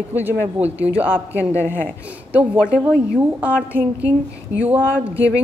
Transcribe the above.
जो मैं बोलती हूँ जो आपके अंदर है, तो whatever you are thinking you are giving.